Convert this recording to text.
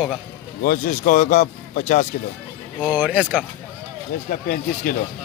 होगा? गोश्त इसका होगा 50 किलो। और इसका? इसका 35 किलो।